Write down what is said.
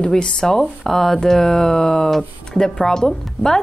We solve the problem, but